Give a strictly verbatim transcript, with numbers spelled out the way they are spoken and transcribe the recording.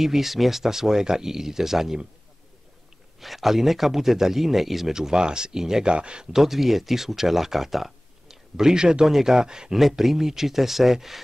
I vi s mjesta svojega i idite za njim. Ali neka bude daljine između vas i njega do dvije tisuće lakata. Bliže do njega ne primičite se.